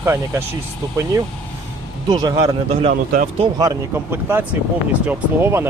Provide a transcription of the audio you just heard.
Механіка 6 ступенів. Дуже гарне доглянуте авто, в гарній комплектації, повністю обслуговане.